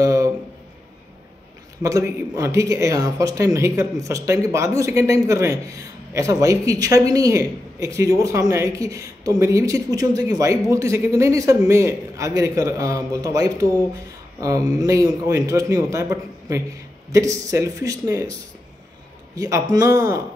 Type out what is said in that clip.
मतलब ठीक है, फर्स्ट टाइम नहीं कर, फर्स्ट टाइम के बाद भी वो सेकेंड टाइम कर रहे हैं, ऐसा वाइफ की इच्छा भी नहीं है। एक चीज़ और सामने आई कि तो मैंने ये भी चीज़ पूछी उनसे कि वाइफ बोलती सेकेंड, नहीं नहीं सर मैं आगे रहकर बोलता हूँ, वाइफ तो नहीं, उनका कोई इंटरेस्ट नहीं होता है, बट मैं that is selfishness, ये अपना।